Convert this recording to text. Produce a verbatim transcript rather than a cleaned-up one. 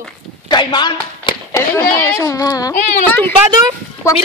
Caimán. Este es un mono. Un mono, un pato.